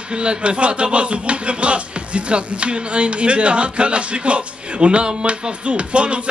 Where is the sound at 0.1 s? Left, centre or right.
Right.